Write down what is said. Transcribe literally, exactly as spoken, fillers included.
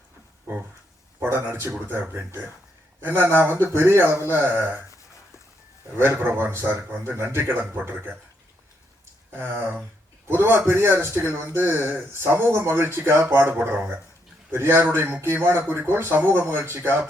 படம் நடிச்சு கொடுத்தேன் அப்படின்ட்டு. ஏன்னா நான் வந்து பெரிய அளவில் வேலுப்பிரபாகரன் சாருக்கு வந்து நன்றி கடன் போட்டிருக்கேன். பொதுவாக பெரியாரிஸ்டுகள் வந்து சமூக மகிழ்ச்சிக்காக பாடுபடுறவங்க. பெரியாருடைய முக்கியமான குறிக்கோள் சமூக மகிழ்ச்சிக்காக.